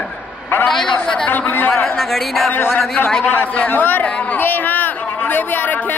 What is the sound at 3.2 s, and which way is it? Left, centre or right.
Speech, left.